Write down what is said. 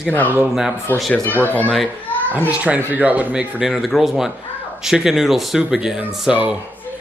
She's going to have a little nap before she has to work all night. I'm just trying to figure out what to make for dinner. The girls want chicken noodle soup again, so.